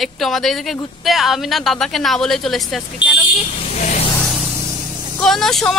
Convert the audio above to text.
একটু আমাদের এদিকে ঘুরতে। আমি না দাদাকে না বলে চলে এসেছি আজকে, কেন কি কোনো সময়।